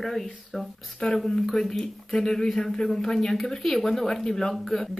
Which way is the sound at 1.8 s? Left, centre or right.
Centre.